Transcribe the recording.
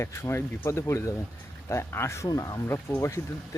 এক সময় বিপদে পড়ে যাবেন। তাই আসুন আমরা প্রবাসীদের।